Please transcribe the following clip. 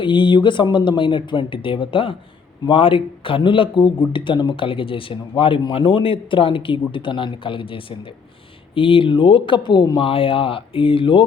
ఈ యుగ సంబంధమైనటువంటి దేవత వారి కనులకు గుడ్డితనము కలగజేసెను, వారి మనోనేత్రానికి గుడ్డితనాన్ని కలగజేసింది. ఈ లోకపు మాయ, ఈ.